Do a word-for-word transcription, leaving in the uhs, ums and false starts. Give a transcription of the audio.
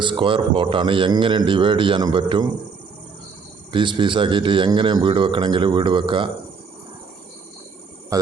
Square പ്ലോട്ടാണ്. എങ്ങനെ divide ചെയ്യാനും പറ്റും. പീസ് പീസാക്കിയിട്ട് എങ്ങനെ വീട് വെക്കണമെങ്കിൽ വീട് വെക്കാം.